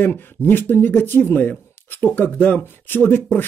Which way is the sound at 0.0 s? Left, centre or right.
Left.